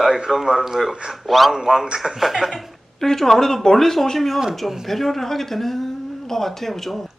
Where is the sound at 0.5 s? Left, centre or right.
Centre.